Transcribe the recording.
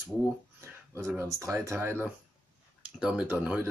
2, also wären es drei Teile. Damit dann heute.